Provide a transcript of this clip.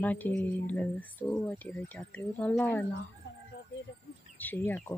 No ces lawv xub ua ces lawv cov twb loj loj no. Siv yam kuv.